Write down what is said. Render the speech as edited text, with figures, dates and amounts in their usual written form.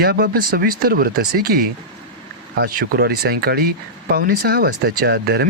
याबाबत सविस्तर वृत्त असे की आज शुक्रवारी सायंकाळी 5:45 वाजताच्या दरम्यान.